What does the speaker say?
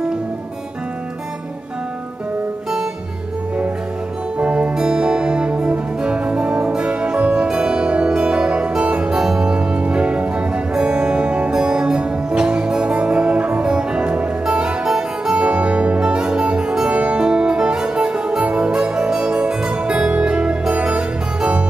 (no speech)